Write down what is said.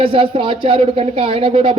శాస్త్ర ఆచార్యుడు కనుక ఆయన కూడా.